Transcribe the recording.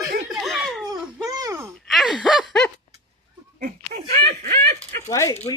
Wait, we.